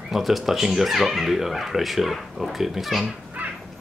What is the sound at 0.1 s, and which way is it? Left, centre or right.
Speech, centre.